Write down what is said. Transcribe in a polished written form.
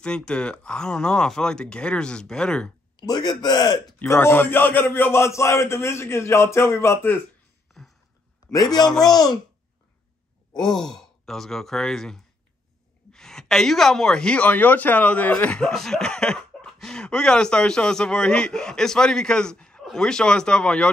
Think the, I don't know. I feel like the Gatorz is better. Look at that. You Come on, y'all gotta be on my side with the Michigans. Y'all tell me about this. Maybe I'm wrong. Oh, those go crazy. Hey, you got more heat on your channel than we gotta start showing some more heat. It's funny because we're showing stuff on your